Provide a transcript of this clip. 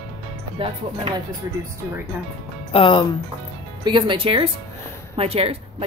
That's what my life is reduced to right now. Because my chairs, my chairs, my